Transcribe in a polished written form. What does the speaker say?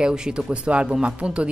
È uscito questo album appunto di